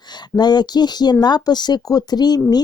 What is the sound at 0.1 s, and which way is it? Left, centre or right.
Speech, left.